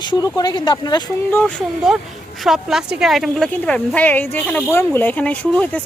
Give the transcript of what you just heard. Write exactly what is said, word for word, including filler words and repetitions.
শুরু করে কিন্তু আপনারা সুন্দর সুন্দর সব প্লাস্টিকের আইটেমগুলো কিনতে পারবেন। ভাই, এই যে এখানে বয়মগুলো এখানে শুরু হইতেছে।